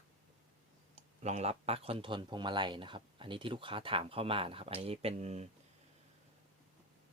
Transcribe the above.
รองรับปลั๊ก control พวงมาลัยนะครับ อันนี้ที่ลูกค้าถามเข้ามานะครับ อันนี้เป็น